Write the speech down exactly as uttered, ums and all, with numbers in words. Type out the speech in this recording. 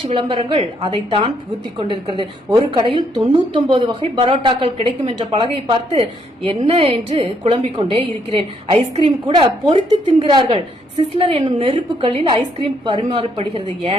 விளம்பரங்கள் அதைத்தான் புகுத்திக் கொண்டிருக்கிறது. ஒரு கடையில் தொண்ணூத்தி ஒன்பது வகை பரோட்டாக்கள் கிடைக்கும் என்ற பலகையை பார்த்து என்ன என்று குழம்பிக் கொண்டே இருக்கிறேன். ஐஸ்கிரீம் கூட பொரித்து தின்கிறார்கள். சிஸ்லர் என்னும் நெருப்புக்களில் ஐஸ்கிரீம் பரிமாறப்படுகிறது. ஏன்?